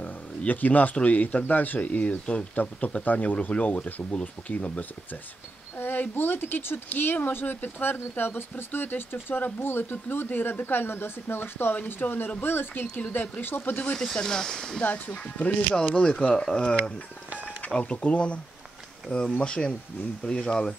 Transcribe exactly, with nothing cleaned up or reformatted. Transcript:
Які настрої і так далі, і то, та, то питання урегульовувати, щоб було спокійно, без ексцесів. Е, Були такі чутки, може, ви підтвердите або спростуєте, що вчора були тут люди і радикально досить налаштовані. Що вони робили, скільки людей прийшло подивитися на дачу? Приїжджала велика е, автоколона, е, машин м, приїжджали.